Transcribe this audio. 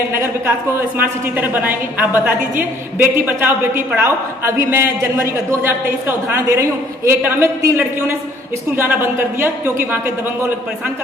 नगर विकास को smart city की तरह बनाएंगे? आप बता दीजिए। बेटी बचाओ बेटी पढ़ाओ, अभी मैं जनवरी का 2023 का उदाहरण दे रही हूँ। एटा में 3 लड़कियों ने स्कूल जाना बंद कर दिया क्योंकि वहाँ के दबंगों लोग परेशान कर।